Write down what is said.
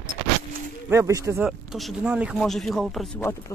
Вибачте за те, що динамік може фігово працювати.